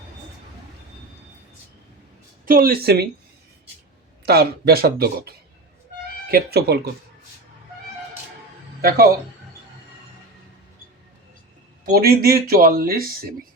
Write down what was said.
44 semi, তার ব্যাসার্ধ কত, ক্ষেত্রফল কত? দেখো, পরিধি 44 সেমি।